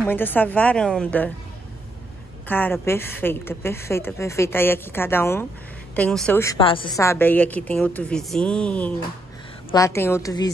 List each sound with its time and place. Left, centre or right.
0.0 s a woman's voice: centre
2.4 s a woman's voice: centre